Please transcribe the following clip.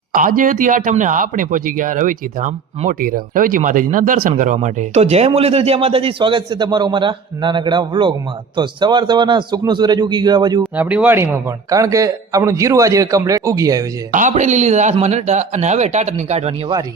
આજે હતી આઠમને આપણે પહોંચી ગયા રવેચી ધામ મોટી રવેચી માતાજીના દર્શન કરવા માટે. તો જય મુરલીધર, જય માતાજી, સ્વાગત છે તમારું અમારા નાનકડા વ્લોગમાં. તો સવાર સવારના સુખનું સૂરજ ઉગી ગયો આ બાજુ આપણી વાડીમાં પણ, કારણ કે આપણું જીરું આજે કમ્પ્લીટ ઉગી આવ્યું છે. આપણે લીલી હાથમાં નટા અને હવે ટાટરની કાઢવાની વારી.